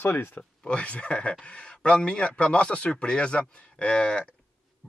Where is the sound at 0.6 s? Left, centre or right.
Left.